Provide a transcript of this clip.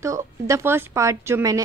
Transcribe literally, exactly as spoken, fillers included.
तो the first part जो मैंने।